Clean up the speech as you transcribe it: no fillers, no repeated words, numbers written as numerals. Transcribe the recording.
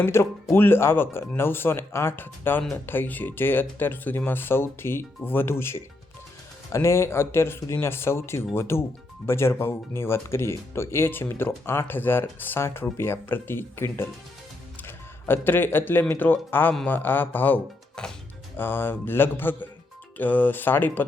મિત્રો, કુલ આવક 908 ટન થઈ છે, જે અત્યાર સુધીમાં સૌથી વધુ છે. અને અત્યાર સુધીના સૌથી વધુ બજાર ભાવની વાત કરીએ તો એ છે મિત્રો 8060 રૂપિયા પ્રતિ ક્વિન્ટલ. એટલે મિત્રો, આ ભાવ લગભગ સાડી